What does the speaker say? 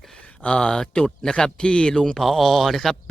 จุดนะครับที่ลุงผอนะครับ